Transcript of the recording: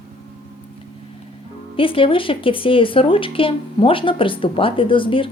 Після вишивки всієї сорочки можна приступати до збірки.